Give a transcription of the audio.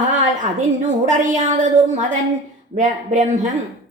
അതിനോടറിയാതെ ദുർമദൻ ബ്രഹ്മം.